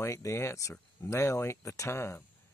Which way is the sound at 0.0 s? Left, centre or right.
Left.